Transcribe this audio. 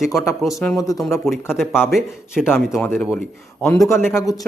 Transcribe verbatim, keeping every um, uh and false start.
যে কটা প্রশ্নের মধ্যে তোমরা পরীক্ষাতে পাবে সেটা আমি তোমাদের বলি। অন্ধকার লেখাগুচ্ছ।